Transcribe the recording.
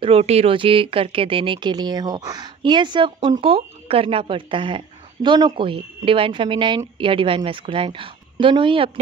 रोटी रोजी करके देने के लिए हो, ये सब उनको करना पड़ता है। दोनों को ही, डिवाइन फेमिनाइन या डिवाइन मैस्कुलाइन, दोनों ही अपने।